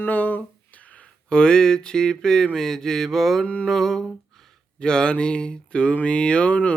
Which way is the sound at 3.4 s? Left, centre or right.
Left.